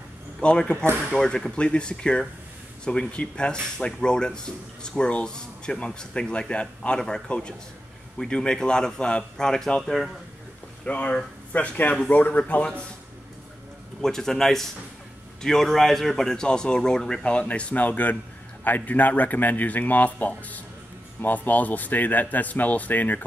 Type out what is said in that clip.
All our compartment doors are completely secure, so we can keep pests like rodents, squirrels, chipmunks, and things like that out of our coaches. We do make a lot of products out there. There are FreshCab rodent repellents, which is a nice deodorizer, but it's also a rodent repellent and they smell good. I do not recommend using mothballs. Mothballs will stay, that smell will stay in your coach.